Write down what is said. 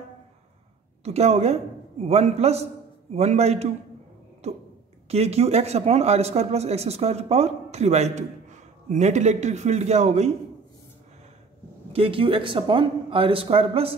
तो क्या हो गया 1 प्लस 1/2, तो k q x upon r square plus x square power 3/2। Net electric field क्या हो गई, k q x upon r square plus।